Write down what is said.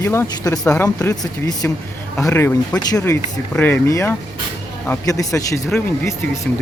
Біла 400 грам 38 гривень. Печериці премія 56 гривень.